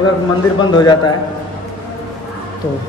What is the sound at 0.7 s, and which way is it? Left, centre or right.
Speech, centre.